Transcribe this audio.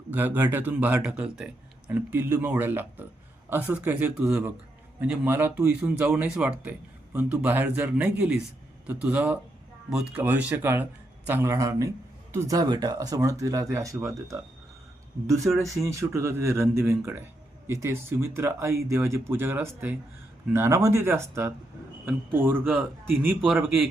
घरट्यातून बाहेर ढकलते आणि पिल्लू मग उडायला लागतं. असंच काहीतरी तुझं बघ, म्हणजे मला तू इथून जाऊ नाहीच वाटतंय, पण तू बाहेर जर नाही गेलीस तर तुझा भविष्यकाळ चांगला राहणार नाही, तू जा बेटा, असं म्हणत तिला ते आशीर्वाद देतात. दुसरीकडे सीन शूट होतो तिथे रणदिवेंकडे. इथे सुमित्रा आई देवाची पूजा करत असते, नाना पण तिथे असतात, पण पोरग तिन्ही पोरापैकी.